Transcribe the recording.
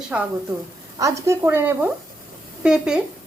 স্বাগত। আজকে করে নেব পেঁপে।